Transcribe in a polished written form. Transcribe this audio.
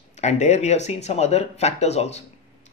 And there we have seen some other factors also.